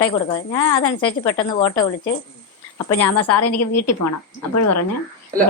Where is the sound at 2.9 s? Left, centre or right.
Left.